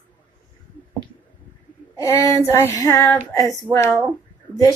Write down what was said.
And I have as well this.